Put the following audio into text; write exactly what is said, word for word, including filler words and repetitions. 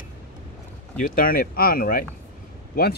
You turn it on, right? Once